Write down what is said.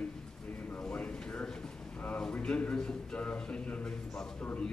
Me and my wife here. We did visit St. Genevieve about 30